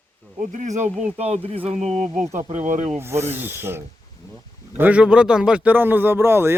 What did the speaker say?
Одрізав болта, одрізав нового болта, приварив, обварив і все. Так що, братан, бач, ти рано забрали.